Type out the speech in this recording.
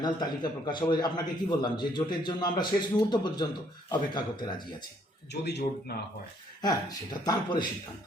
তালিকা প্রকাশ হবে। আপনাকে কি বললাম যে জোটের জন্য আমরা শেষ মুহূর্ত পর্যন্ত অপেক্ষা করতে রাজি আছি। যদি জোট না হয়? হ্যাঁ, সেটা তারপরে সিদ্ধান্ত।